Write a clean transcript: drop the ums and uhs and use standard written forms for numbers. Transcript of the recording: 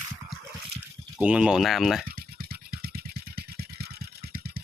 กุ้งมันเมาน้ำนะ